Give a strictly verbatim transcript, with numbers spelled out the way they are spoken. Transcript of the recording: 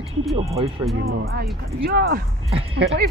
Can be your boyfriend, you know. Ah, you can, yeah.